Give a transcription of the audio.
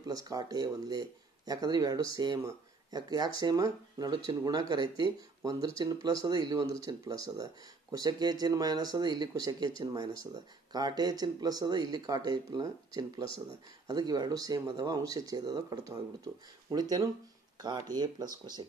Plus cot A ಒಂದೇ. ಯಾಕಂದ್ರೆ ಇವೆರಡು ಸೇಮ್. ಯಾಕೆ ಸೇಮ? ನಡು ಚಿಹ್ನೆ ಗುಣಾಕಾರ ಐತಿ, ಒಂದ್ರ ಚಿಹ್ನೆ ಪ್ಲಸ್ ಅದ, ಇಲ್ಲಿ ಒಂದ್ರ ಚಿಹ್ನೆ ಪ್ಲಸ್ ಅದ. ಕೊಸೆಕ್ ಎ ಚಿಹ್ನೆ ಮೈನಸ್ ಅದ, ಇಲ್ಲಿ ಕೊಸೆಕ್ ಎ ಚಿಹ್ನೆ ಮೈನಸ್ ಅದ. ಕಾಟ್ ಎ ಚಿಹ್ನೆ ಪ್ಲಸ್ ಅದ, ಇಲ್ಲಿ ಕಾಟ್ ಎ ಚಿಹ್ನೆ ಪ್ಲಸ್ ಅದ. ಅದಕ್ಕೆ ಇವೆರಡು ಸೇಮ್ ಅದಾವ, ಅಂಶ ಛೇದ ಅದಾವ, ಕಡ್ತಾ ಹೋಗ್ಬಿಡ್ತು. ಉಳಿತೇನು? Cot A plus cosec.